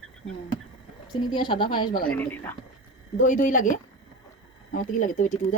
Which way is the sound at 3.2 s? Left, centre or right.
Left.